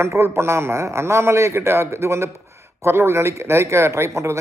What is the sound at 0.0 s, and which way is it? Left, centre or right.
A man's voice, right.